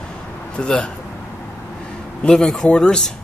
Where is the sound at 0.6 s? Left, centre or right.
Centre.